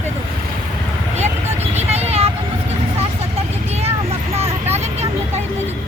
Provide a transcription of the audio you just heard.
एक दो झुग्गी नहीं है, यहाँ पे मुश्किल से 60-70 झुग्गी है। हम अपना हटा लेंगे, हमने कहीं पे।